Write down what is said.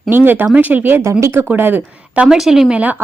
நீங்க தமிழ்ச்செல்வியை தண்டிக்க கூடாது. தமிழ்ச்செல்வி மேல